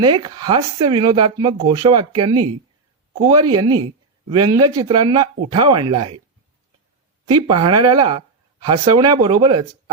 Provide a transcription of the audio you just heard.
अनेक हास्य विनोदात्मक घोषवाक्यांनी कुंवर यांनी व्यंगचित्रांना उठाव आणला आहे. ती पाहणाऱ्याला हसवण्याबरोबरच.